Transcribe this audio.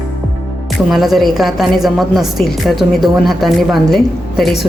तुम्हाला जर एका हाताने जमत नसतील तर तुम्ही दोन हातांनी बांधले तरी.